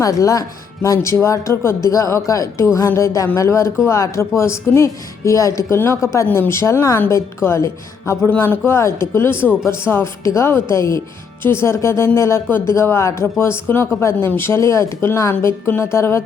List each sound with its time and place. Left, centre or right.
0.0 s speech: left
8.3 s speech: left